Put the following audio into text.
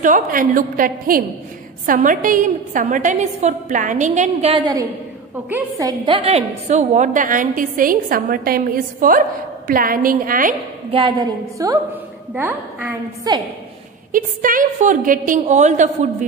Stopped and looked at him. Summertime is for planning and gathering. Okay, said the ant. So what the ant is saying, summertime is for planning and gathering. So the ant said, it's time for getting all the food we